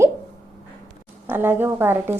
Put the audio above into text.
అలాగే ఒక అర టీ